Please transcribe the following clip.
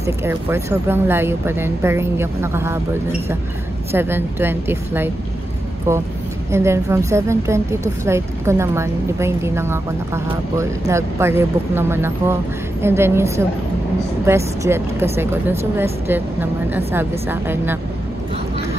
Airport. Sobrang layo pa rin, pero hindi ako nakahabol dun sa 7:20 flight ko. And then from 7:20 to flight ko naman, di ba hindi na nga ako nakahabol. Nagpa-rebook naman ako. And then yung sa WestJet kasi ko, dun sa WestJet naman, ang sabi sa akin na